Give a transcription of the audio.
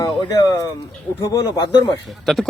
ওইটা উঠবো হলো ভাদ্র মাসে। তাতে।